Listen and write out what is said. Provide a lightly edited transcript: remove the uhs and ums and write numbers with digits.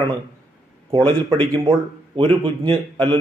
കോളേജിൽ പഠിക്കുമ്പോൾ ഒരു കുഞ്ഞ് അല്ലെങ്കിൽ.